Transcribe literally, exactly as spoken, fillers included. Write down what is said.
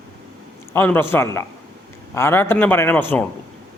അതൊന്നും പ്രശ്നമല്ല. ആറാട്ടണ്ണൻ പറയുന്ന പ്രശ്നമുള്ളൂ.